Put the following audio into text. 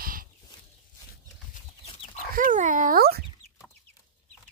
Hello.